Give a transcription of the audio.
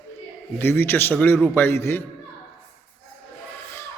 देवीचे सगळे रूप आहे इथे.